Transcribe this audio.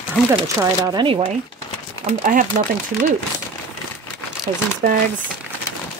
I'm going to try it out anyway. I have nothing to lose because these bags,